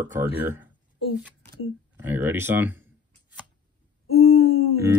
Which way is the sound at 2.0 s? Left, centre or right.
Centre.